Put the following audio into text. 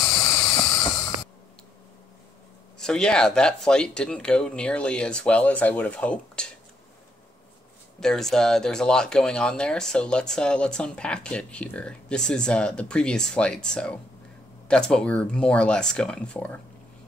So yeah, that flight didn't go nearly as well as I would have hoped. There's a lot going on there, so let's unpack it here. This is the previous flight, so that's what we were more or less going for.